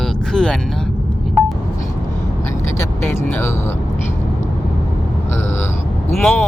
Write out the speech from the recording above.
เขื่อนเนาะ มันก็จะเป็น อุโม